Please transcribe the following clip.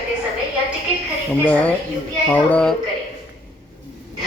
আমরা হাওড়া।